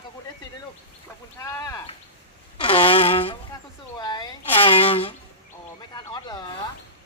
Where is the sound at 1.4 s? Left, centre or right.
Centre.